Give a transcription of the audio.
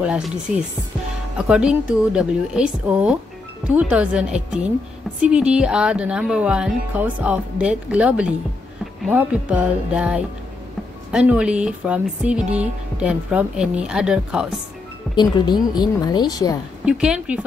Disease. According to WHO 2018, CVD are the number one cause of death globally. More people die annually from CVD than from any other cause, including in Malaysia. You can prevent